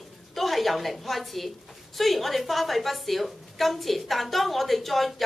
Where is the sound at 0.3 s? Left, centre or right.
Centre.